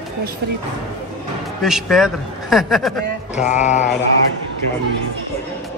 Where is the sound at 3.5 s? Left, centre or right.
Left.